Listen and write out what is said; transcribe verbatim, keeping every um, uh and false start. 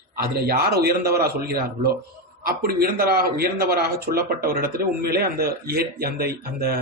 அதுல யாரை உயர்ந்தவராக சொல்கிறார்களோ அப்படி உயர்ந்தவராக உயர்ந்தவராக சொல்லப்பட்டவரிடத்துல உண்மையிலே அந்த அந்த அந்த.